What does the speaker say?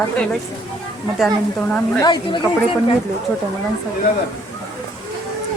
दाखवलंच. मग त्यानंतर आम्ही कपडे पण घेतले छोट्या मुलांसाठी.